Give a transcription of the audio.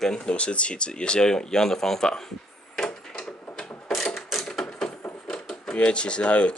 根螺丝起子也是要用一样的方法，因为其实它有。